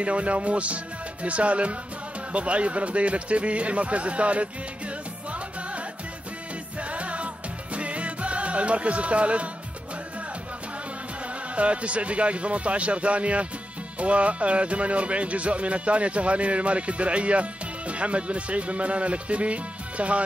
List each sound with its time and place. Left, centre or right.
0.0 s speech: right
6.9 s music: right
11.5 s speech: right